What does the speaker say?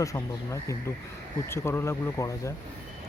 সম্ভব নয়, কিন্তু উচ্ছে করলাগুলো করা যায়।